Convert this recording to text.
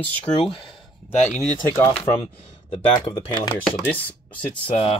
Screw that you need to take off from the back of the panel here. So this sits